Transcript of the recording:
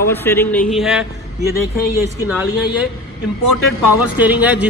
Power steering नहीं है। ये देखें, ये इसकी नालियाँ, ये imported power steering है।